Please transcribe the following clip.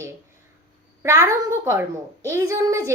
প্রারম্ভ কর্ম, এই জন্মে যে